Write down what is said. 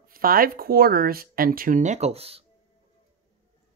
5 quarters and 2 nickels.